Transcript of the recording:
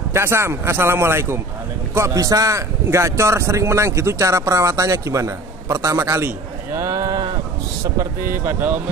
Cak Sam, assalamualaikum. Kok bisa gacor sering menang gitu, cara perawatannya gimana? Pertama kali. Ya seperti pada